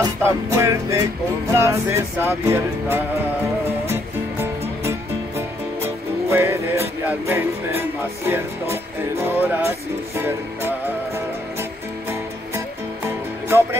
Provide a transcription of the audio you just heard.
Tan fuerte con frases abiertas. Tú eres realmente el más cierto en horas inciertas. No.